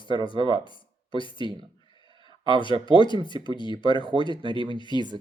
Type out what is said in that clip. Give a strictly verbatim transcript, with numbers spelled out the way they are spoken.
Розвиватися постійно. А вже потім ці події переходять на рівень фізики.